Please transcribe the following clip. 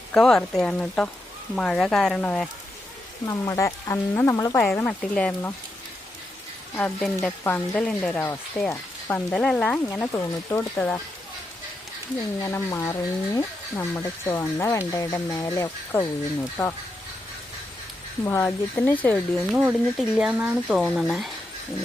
ഒക്കെ വാർത്തയാണ് കേട്ടോ. മഴ കാരണമേ. നമ്മുടെ അന്ന് നമ്മൾ പയറ് നട്ടില്ലായിരുന്നു, അതിന്റെ പന്തലിന്റെ ഒരവസ്ഥയാണ്. പന്തലല്ല, ഇങ്ങനെ തൂണിട്ട് കൊടുത്തതാ. ഇതിങ്ങനെ മറിഞ്ഞ് നമ്മുടെ ചുവന്ന വെണ്ടയുടെ മേലെയൊക്കെ വീണു കേട്ടോ. ഭാഗ്യത്തിന് ചെടിയൊന്നും ഒടിഞ്ഞിട്ടില്ല എന്നാണ് തോന്നണേ. ഇനി.